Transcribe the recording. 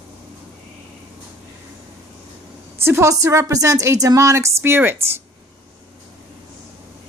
It's supposed to represent a demonic spirit.